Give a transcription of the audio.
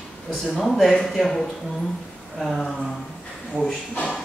Você não deve ter arroto com gosto.